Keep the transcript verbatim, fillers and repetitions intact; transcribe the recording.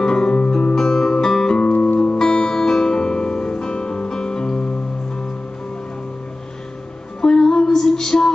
When I was a child.